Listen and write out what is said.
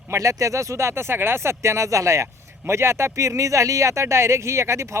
म्हटलं त्याचा सुद्धा आता सगळा सत्यानाश झाला या. म्हणजे आता पेरणी झाली, आता डायरेक्ट ही एखादी.